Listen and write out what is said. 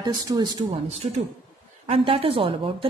Is 2:1:2. And that is all about the